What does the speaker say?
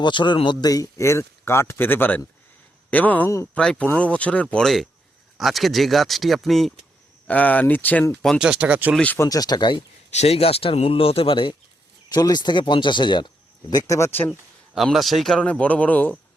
বছরের মধ্যেই এর কাঠ পেতে পারেন এবং প্রায় 15 বছরের পরে আজকে যে গাছটি আপনি নিচ্ছেন 50 টাকা, 40-50 টাকায়, সেই গাছটার মূল্য হতে পারে 40 থেকে 50 হাজার। দেখতে পাচ্ছেন, আমরা সেই কারণে বড় বড়।